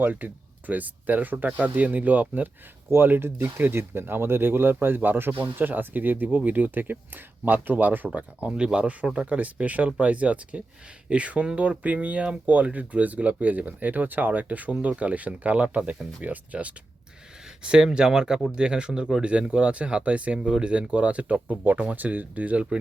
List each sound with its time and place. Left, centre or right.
0.0 s speech: right
17.6 s speech: centre